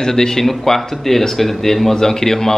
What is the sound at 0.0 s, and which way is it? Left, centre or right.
Speech, left.